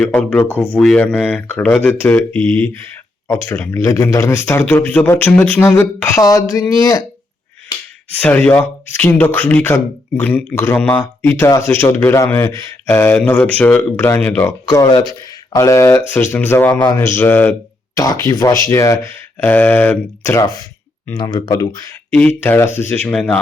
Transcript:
Odblokowujemy kredyty i otwieramy legendarny Stardrop i zobaczymy, co nam wypadnie. Serio? Skin do królika Groma i teraz jeszcze odbieramy nowe przebranie do Colette, ale jestem załamany, że taki właśnie traf nam wypadł. I teraz jesteśmy na